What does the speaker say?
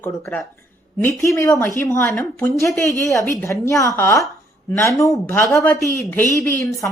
கொடுக்கிறார். நிதிமிவ மகிமானம் புஞ்சதேயே அபி தன்யாகா நனு பகவதி தெய்வீம்.